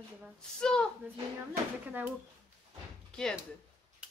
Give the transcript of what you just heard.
Nazywa. Co? No zmieniłam nazwę kanału. Kiedy?